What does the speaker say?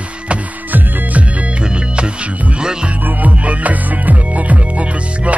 See the penitentiary. Lately been reminiscing, pepper, peppermint snow.